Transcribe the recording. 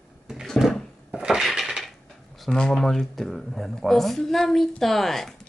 砂が混じってるのかな。お砂みたい。